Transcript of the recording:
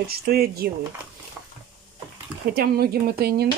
Что я делаю. Хотя многим это и не нравится.